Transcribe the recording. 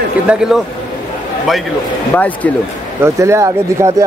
कितना kilo? 22 kilo. 22 kilo. तो चलिए आगे दिखाते हैं।